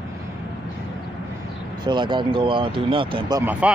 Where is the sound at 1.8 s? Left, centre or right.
Centre.